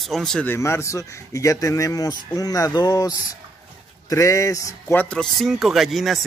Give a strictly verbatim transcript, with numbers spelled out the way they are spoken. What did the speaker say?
once de marzo y ya tenemos una, dos, tres, cuatro, cinco gallinas.